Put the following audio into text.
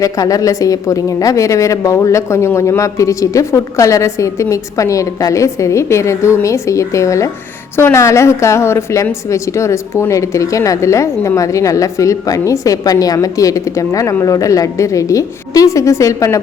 கலரில் செய்ய போகிறீங்கன்னா வேறு வேறு பவுலில் கொஞ்சம் கொஞ்சமாக பிரிச்சுட்டு ஃபுட் கலரை சேர்த்து மிக்ஸ் பண்ணி எடுத்தாலே சரி, வேறு எதுவுமே செய்ய தேவையில்லை. ஸோ நான் அழகுக்காக ஒரு ஃப்ளெம்ஸ் வச்சுட்டு ஒரு ஸ்பூன் எடுத்திருக்கேன். அதில் இந்த மாதிரி நல்லா ஃபில் பண்ணி சேவ் பண்ணி அமர்த்தி எடுத்துட்டோம்னா நம்மளோட லட்டு ரெடி. குட்டீஸுக்கு சேல் பண்ண.